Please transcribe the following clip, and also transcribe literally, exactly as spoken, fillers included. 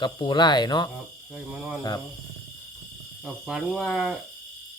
กับปูไล่เนาะ ครับเคยมานอน ครับ ก็ฝันว่า